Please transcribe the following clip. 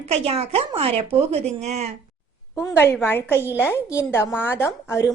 வாழ்க்கையாக மாறப்போகுதுங்க. உங்கள் வாழ்க்கையில இந்த மாதம்.